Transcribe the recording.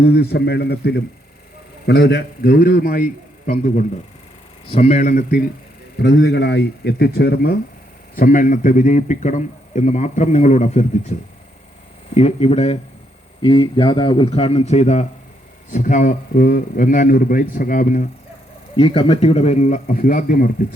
പ്രതിനിധി സമ്മേളനത്തിലും വളരെ ഗൗരവമായി പങ്കുകൊണ്ട് സമ്മേളനത്തിൽ പ്രതിനിധികളായി എത്തിച്ചേർന്ന് സമ്മേളനത്തെ വിജയിപ്പിക്കണം എന്ന് മാത്രം നിങ്ങളോട് അഭ്യർത്ഥിച്ച് ഇവിടെ ഈ ജാഥ ഉദ്ഘാടനം ചെയ്ത സഖാവ് വെങ്ങാനൂർ ബ്രൈറ്റ് സഖാവിന് ഈ കമ്മിറ്റിയുടെ പേരിലുള്ള അഭിവാദ്യം അർപ്പിച്ച്.